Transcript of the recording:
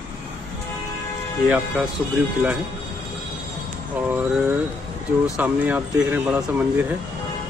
ये आपका सुग्रीव किला है और जो सामने आप देख रहे हैं बड़ा सा मंदिर है।